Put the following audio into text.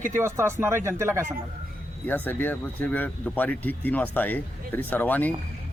किती वाजता असणार आहे? जनतेला काय सांगाल? या सभेची वेळ दुपारी ठीक 3 वाजता आहे. तरी सर्वांनी.